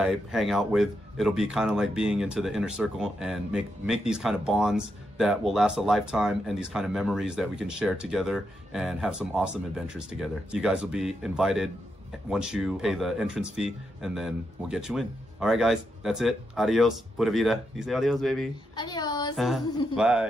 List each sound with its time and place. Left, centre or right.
0.0 s speech: centre
18.8 s a sound: centre
19.3 s speech: centre